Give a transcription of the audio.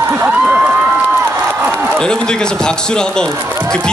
여러분들께서 박수로 한번 그.